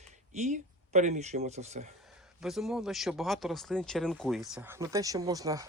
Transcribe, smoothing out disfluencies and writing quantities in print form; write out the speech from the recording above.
І перемішуємо це все. Безумовно, що багато рослин черенкується. На те, що можна.